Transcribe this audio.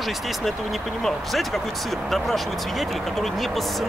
Естественно, этого не понимал. Представляете, какой цирк? Допрашивают свидетелей, которые не по сценарию.